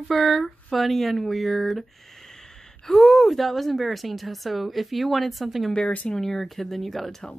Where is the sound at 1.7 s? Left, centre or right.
Centre.